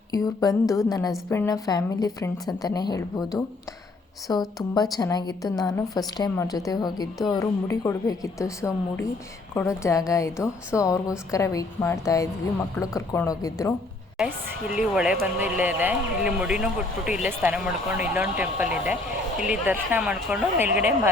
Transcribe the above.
ಇವ್ರು ಬಂದು ನನ್ನ ಹಸ್ಬೆಂಡ್ನ ಫ್ಯಾಮಿಲಿ ಫ್ರೆಂಡ್ಸ್ ಅಂತಲೇ ಹೇಳ್ಬೋದು. ಸೊ ತುಂಬ ಚೆನ್ನಾಗಿತ್ತು. ನಾನು ಫಸ್ಟ್ ಟೈಮ್ ಅವ್ರ ಜೊತೆ ಹೋಗಿದ್ದು. ಅವರು ಮುಡಿ ಕೊಡಬೇಕಿತ್ತು. ಸೊ ಮುಡಿ ಕೊಡೋ ಜಾಗ ಇದು. ಸೊ ಅವ್ರಿಗೋಸ್ಕರ ವೆಯ್ಟ್ ಮಾಡ್ತಾ ಇದ್ವಿ. ಮಕ್ಕಳು ಕರ್ಕೊಂಡೋಗಿದ್ರು. ಗೈಸ್, ಇಲ್ಲಿ ಹೊಳೆ ಬಂದು ಇಲ್ಲೇ ಇದೆ. ಇಲ್ಲಿ ಮುಡಿನೂ ಕೊಟ್ಬಿಟ್ಟು ಇಲ್ಲೇ ಸ್ನಾನ ಮಾಡ್ಕೊಂಡು, ಇಲ್ಲೊಂದು ಟೆಂಪಲ್ ಇದೆ, ಇಲ್ಲಿ ದರ್ಶನ ಮಾಡಿಕೊಂಡು ಮೇಲ್ಗಡೆ.